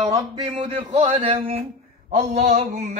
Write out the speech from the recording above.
رب مدخلهم. اللهم.